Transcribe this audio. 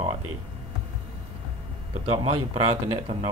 ទេ។ បន្ទាប់មកយើងប្រើតំណតំណ